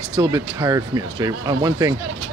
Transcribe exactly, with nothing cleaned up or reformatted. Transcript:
Still a bit tired from yesterday. Uh, one thing.